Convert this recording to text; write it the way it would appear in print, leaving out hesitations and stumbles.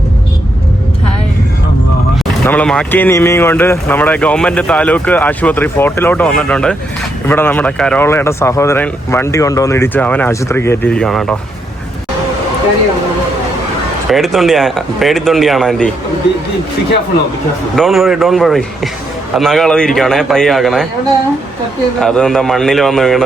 നമ്മൾ മാക്കിയും നീമിയും കൊണ്ട് നമ്മുടെ ഗവൺമെന്റ് താലൂക്ക് ആശുപത്രി ഫോർട്ടിലോട്ട് വന്നിട്ടുണ്ട്. ഇവിടെ നമ്മുടെ കരോളയുടെ സഹോദരൻ വണ്ടി കൊണ്ടുവന്ന് ഇടിച്ച് അവൻ ആശുപത്രി കയറ്റിയിരിക്കുകയാണ് കേട്ടോ. പേടിത്തൊണ്ടിയാണ് aunty. Be careful now, be careful. Don't worry, don't worry. അത് നഖ അളവിരിക്കുകയാണേ, പയ്യാക്കണേ. അതെന്താ മണ്ണിൽ വന്ന് വീണ്.